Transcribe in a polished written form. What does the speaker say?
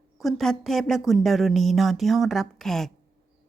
คุณทัตเทพและคุณดารุณีนอนที่ห้องรับแขก